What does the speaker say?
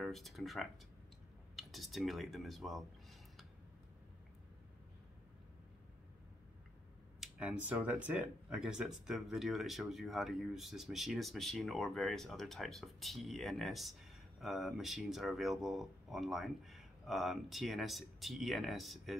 Nerves to contract, to stimulate them as well. And so that's it. I guess that's the video that shows you how to use this machine. This machine or various other types of TENS machines are available online. TENS is